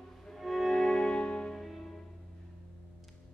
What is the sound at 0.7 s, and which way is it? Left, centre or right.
Music, left.